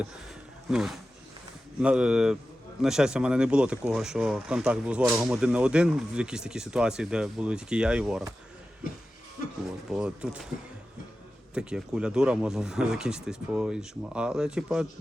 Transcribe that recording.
Ну, на щастя, в мене не було такого, що контакт був з ворогом один на один в якійсь такій ситуації, де були тільки я і ворог. От, бо тут таке куля дура могло закінчитись по-іншому. Але, типа,